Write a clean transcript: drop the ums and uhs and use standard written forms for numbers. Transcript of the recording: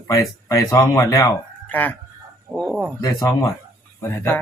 ไปสองงวดแล้ว ค่ะ โอ้ ได้สองงวด เพิ่นให้แต่